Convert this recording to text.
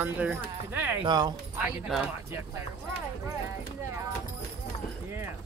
Or Today, No. I can do a lot better. Right. Yeah.